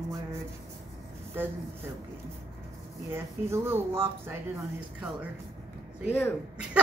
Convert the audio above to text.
Where it doesn't soak in. Yeah, he's a little lopsided on his color. See? Ew.